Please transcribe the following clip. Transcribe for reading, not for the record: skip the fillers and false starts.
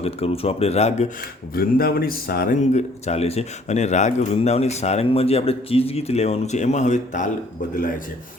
કરું છું. આપણે રાગ વૃંદાવની સારંગ ચાલે છે અને રાગ વૃંદાવની સારંગમાં જે આપણે ચીજ ગીત લેવાનું છે એમાં હવે તાલ બદલાય છે.